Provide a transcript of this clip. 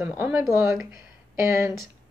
Them on my blog, and